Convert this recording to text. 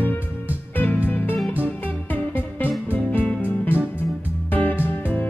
(no speech)